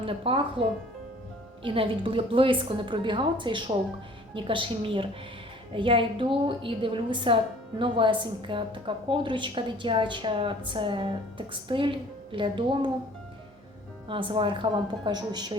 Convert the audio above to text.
Не пахло і навіть близько не пробігав цей шовк, ні кашемір. Я йду і дивлюся, новесенька така ковдрочка дитяча, це текстиль для дому. Зверху вам покажу, що.